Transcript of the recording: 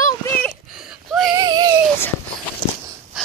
Help me! Please!